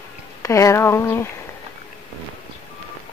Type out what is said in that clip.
Terong.